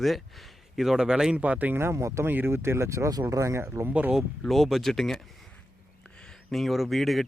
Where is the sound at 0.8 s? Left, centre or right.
Centre.